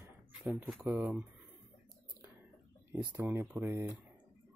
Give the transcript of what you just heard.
Pentru că este un iepure.